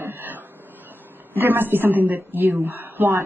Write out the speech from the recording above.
There must be something that you want.